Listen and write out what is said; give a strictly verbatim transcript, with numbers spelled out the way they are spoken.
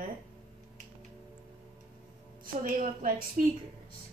So they look like speakers.